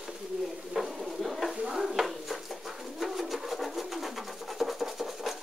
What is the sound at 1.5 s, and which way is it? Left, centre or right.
Stir, right.